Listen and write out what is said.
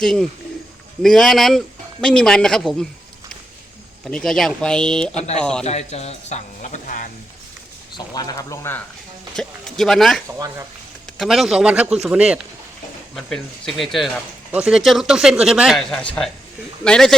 ริง เนื้อนั้นไม่มีมันนะครับผม ตอนนี้ก็ย่างไฟ ท่านใด อ่อน สนใจจะสั่งรับประทาน2 วันนะครับล่วงหน้า ๆกี่วันนะ 2 วันครับ ทำไมต้อง2 วันครับคุณสุภเนศ มันเป็น signature ครับ โอ้ signature ต้องเซ็นก่อนใช่ไหม ใช่ใช่ใช่ ไหนได้เซ็น